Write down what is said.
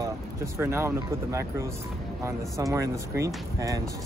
Just for now, I'm gonna put the macros on the somewhere in the screen and